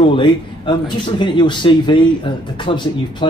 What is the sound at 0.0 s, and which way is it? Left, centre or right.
Speech, left.